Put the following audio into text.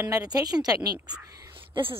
Meditation techniques. This is